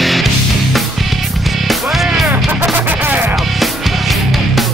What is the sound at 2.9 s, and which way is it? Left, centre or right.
Music, right.